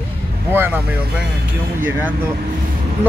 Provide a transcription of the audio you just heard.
Bueno, amigos, ven, aquí vamos llegando.